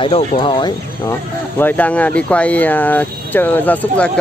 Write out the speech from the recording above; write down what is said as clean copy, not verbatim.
Thái độ của họ ấy. Đó. Vậy đang đi quay chợ gia súc gia cầm.